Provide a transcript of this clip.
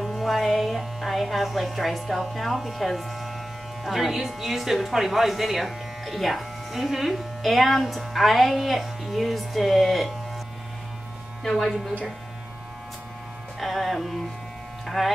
Why I have like dry scalp now, because you used it with 20 volume, didn't you? Yeah. Mm-hmm. And I used it. Now, why'd you move here? I